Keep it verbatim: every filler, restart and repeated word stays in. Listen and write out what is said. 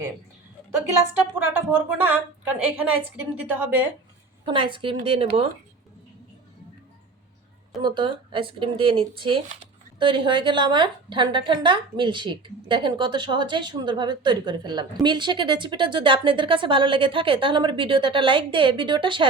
তো গ্লাসটা পুরাটা ভরবো না, কারণ এখানে আইসক্রিম দিতে হবে। এখন আইসক্রিম দিয়ে নেব, মতো আইসক্রিম দিয়ে নিচ্ছি। তৈরি হয়ে গেল আমার ঠান্ডা ঠান্ডা মিল্কশেক। দেখেন কত সহজেই সুন্দরভাবে তৈরি করে ফেললাম। মিল্কশেকের রেসিপিটা যদি আপনাদের কাছে ভালো লেগে থাকে তাহলে আমার ভিডিওতে একটা লাইক দিয়ে ভিডিওটা শেয়ার।